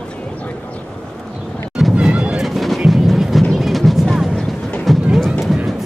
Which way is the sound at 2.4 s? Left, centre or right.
Centre.